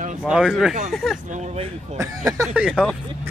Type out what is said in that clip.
Maui's ready. That's the one we're waiting for. Yo.